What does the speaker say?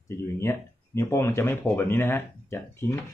จะอยู่อย่างเงี้ยนิ้วโป้งมันจะไม่โผล่แบบนี้นะฮะจะทิ้ง